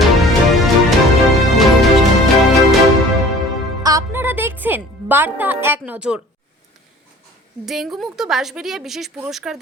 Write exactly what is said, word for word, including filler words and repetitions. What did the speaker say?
আপনারা দেখছেন বার্তা এক নজর। ডেঙ্গুমুক্ত বাঁশবেড়িয়া বিশেষ পুরস্কার।